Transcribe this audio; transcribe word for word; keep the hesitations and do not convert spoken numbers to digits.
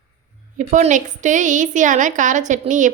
இப்போது நெக்ஸ்ட்டு ஈஸியான கார சட்னி.